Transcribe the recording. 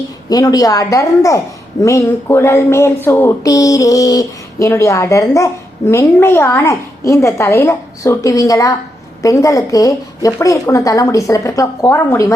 என்னுடைய அடர்ந்த மென்குழல் மேல் சூட்டீரே. என்னுடைய அடர்ந்த மென்மையான இந்த தலையில சூட்டுவீங்களா? பெண்களுக்கு எப்படி இருக்கணும் தலைமுடி? சில பேருக்குலாம் கோர முடி.